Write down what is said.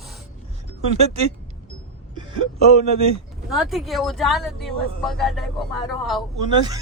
ઉન્નતિ, ઓ ઉન્નતિ. નથી કેવું, જાન દિવસ બગાડે મારો આવ. ઉન્નતિ.